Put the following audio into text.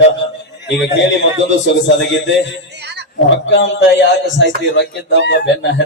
ಈಗ ಕೇಳಿ ಮತ್ತೊಂದು ಸೊಗಸಾದ ಗೀತೆ. ರೊಕ್ಕ ಅಂತ ಯಾಕೆ ಸಾಯ್ತಿ, ರೊಕ್ಕಿದ್ದಂಗ ಬೆನ್ನ.